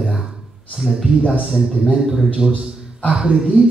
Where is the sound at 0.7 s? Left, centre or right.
Centre.